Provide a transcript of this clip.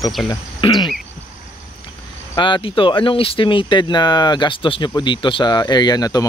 Ito pala. Tito, anong estimated na gastos nyo po dito sa area na to?